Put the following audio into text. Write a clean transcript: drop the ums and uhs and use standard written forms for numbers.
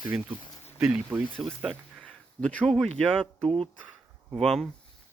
Він тут теліпається ось так. До чого я тут вам